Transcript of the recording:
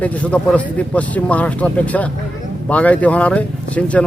त्याची सुद्धा परिस्थिती पश्चिम महाराष्ट्रापेक्षा बागायती होणार आहे. सिंचन.